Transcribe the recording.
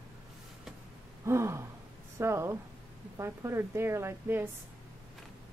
So, if I put her there like this,